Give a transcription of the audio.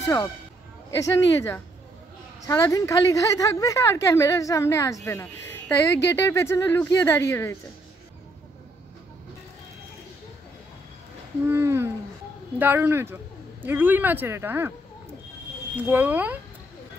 সব এসে নিয়ে যা। সারাদিন খালি গায়ে থাকবে আর ক্যামেরার সামনে আসবে না, তাই ওই গেটের পেছনে লুকিয়ে দাঁড়িয়ে রয়েছে। দারুণ হয়েছে রুই মাছের এটা। হ্যাঁ, গরম।